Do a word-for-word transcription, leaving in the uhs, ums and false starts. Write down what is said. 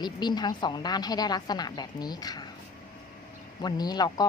ริบบิ้นทั้งสองด้านให้ได้ลักษณะแบบนี้ค่ะ วันนี้เราก็